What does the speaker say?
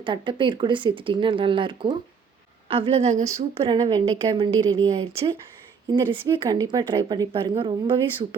தட்டைப்பயிர் கூட சேர்த்துட்டிங்கன்னா நல்லாயிருக்கும். அவ்வளோதாங்க, சூப்பரான வெண்டைக்காய் மண்டி ரெடி ஆயிடுச்சு. இந்த ரெசிபியை கண்டிப்பாக ட்ரை பண்ணி பாருங்கள், ரொம்பவே சூப்பர்.